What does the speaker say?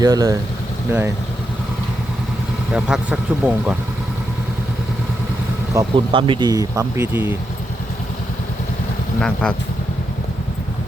เยอะเลย เหนื่อย เดี๋ยวพักสักชั่วโมงก่อน ขอบคุณปั๊มดีๆ ปั๊มพีที นั่งพัก